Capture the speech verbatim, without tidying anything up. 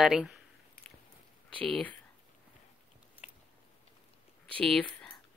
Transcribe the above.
Buddy. Chief. Chief.